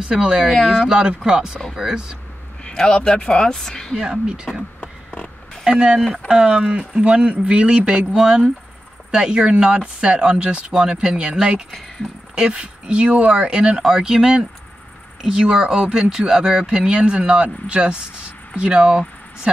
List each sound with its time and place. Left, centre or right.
0.0 s speech: centre
2.6 s speech: centre
3.9 s speech: centre
4.7 s a sound: left
5.7 s speech: centre